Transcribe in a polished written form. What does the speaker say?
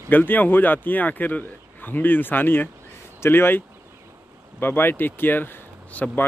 गलतियाँ हो जाती हैं, आखिर हम भी इंसान ही हैं। चलिए भाई, bye bye, take care सब।